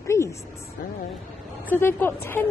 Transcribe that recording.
Beasts. Alright. So they've got 10